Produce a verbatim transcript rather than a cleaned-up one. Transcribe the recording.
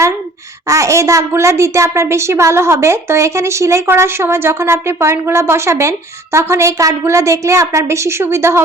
এই দাগগুলা দিতে আপনার বেশি ভালো হবে। তো এখানে সেলাই করার সময় যখন আপনি পয়েন্টগুলো বসাবেন তখন এই কাটগুলো দেখলে আপনার বেশি সুবিধা হবে।